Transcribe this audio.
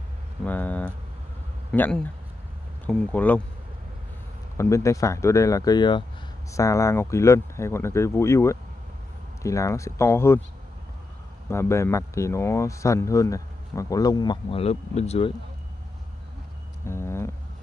và nhẵn, không có lông. Còn bên tay phải tôi đây là cây xà la ngọc kỳ lân, hay gọi là cây vô ưu ấy, thì lá nó sẽ to hơn và bề mặt thì nó sần hơn này, mà có lông mỏng ở lớp bên dưới. Đấy.